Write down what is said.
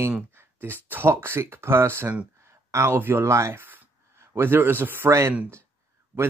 This toxic person out of your life, whether it was a friend, whether